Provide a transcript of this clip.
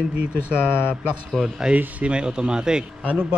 Dito sa flux core ay semi-automatic. Ano ba?